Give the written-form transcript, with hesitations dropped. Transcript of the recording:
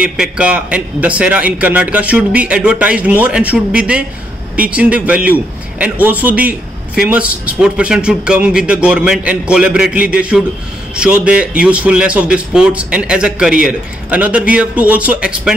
Pekka and Dasera in Karnataka should be advertised more and should be the teaching the value. And also the famous sports person should come with the government and collaboratively they should show the usefulness of the sports and as a career. Another, we have to also expand.